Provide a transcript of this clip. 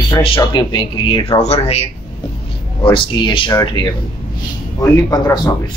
Fresh shocking pink है, ये trouser है ये, और इसकी ये शर्ट है ये वाली, ओनली 1500 में।